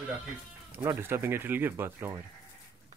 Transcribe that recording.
I'm not disturbing it, it'll give birth, don't worry.